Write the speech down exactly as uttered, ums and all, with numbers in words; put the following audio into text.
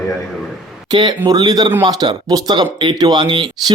മലയാളികളുടെ. K Muraleedharan master പുസ്തകം ഏറ്റുവാങ്ങി.